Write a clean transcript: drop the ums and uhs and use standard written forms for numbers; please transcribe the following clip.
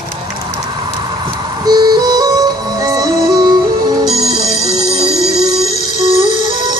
(no speech)